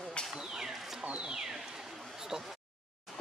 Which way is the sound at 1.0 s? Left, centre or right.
Right.